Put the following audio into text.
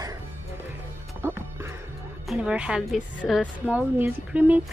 Oh, I never had this small music remix.